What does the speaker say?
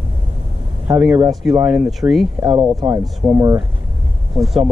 Having a rescue line in the tree at all times when somebody